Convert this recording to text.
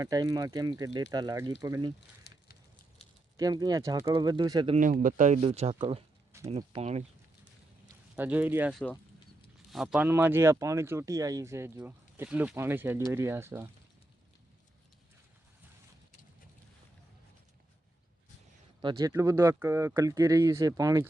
ટાઈમમાં કેમ કે દેતા લાગી પગની, કેમ કે અહીંયા ઝાકળ બધું છે. તમને હું બતાવી દઉં ઝાકળ, એનું પાણી આ જોઈ રહ્યા છો. આ પાનમાં જે આ પાણી ચોટી આવ્યું છે, જો કેટલું પાણી છે, જોઈ રહ્યા છો. તો જેટલું બધું આ કલકી રહ્યું છે પાણી.